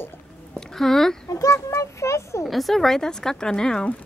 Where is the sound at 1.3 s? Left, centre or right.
Left.